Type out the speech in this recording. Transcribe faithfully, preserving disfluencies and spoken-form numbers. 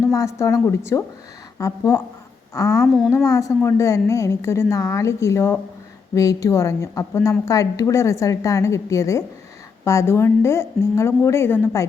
മാസത്തോളം കുടിച്ചു. അപ്പോൾ ആ മൂന്ന് മാസം കൊണ്ട് തന്നെ എനിക്കൊരു നാല് കിലോ വെയിറ്റ് കുറഞ്ഞു. അപ്പോൾ നമുക്ക് അടിപൊളി റിസൾട്ടാണ് കിട്ടിയത്. അപ്പോൾ അതുകൊണ്ട് നിങ്ങളും കൂടെ ഇതൊന്ന്.